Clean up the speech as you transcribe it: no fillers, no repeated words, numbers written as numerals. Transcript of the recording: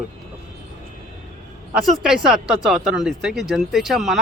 असंच काहीसं आत्ताचं वातावरण दिसतंय की जनतेच्या मनात.